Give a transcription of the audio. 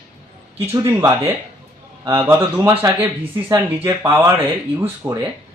কিছুদিন বাদে গত 2 মাস আগে ভিসি স্যার নিজের পাওয়ারের ইউজ করে।